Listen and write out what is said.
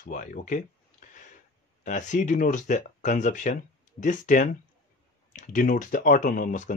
Y. Okay, C denotes the consumption. This 10 denotes the autonomous.